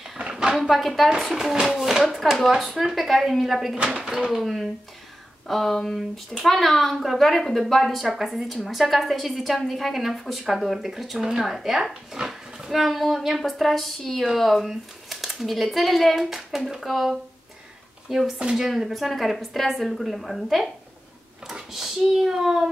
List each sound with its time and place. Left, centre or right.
0.2 s a sound: centre
0.6 s a woman's voice: centre
3.7 s speech: centre
4.3 s a woman's voice: centre